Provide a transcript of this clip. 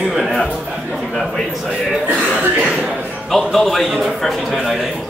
We went out, I think that week, so yeah. Not the way you freshly turned 18, was